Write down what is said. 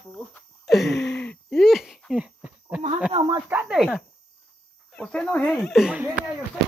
Como não, mas cadê? Você não vem. Não vem aí, você.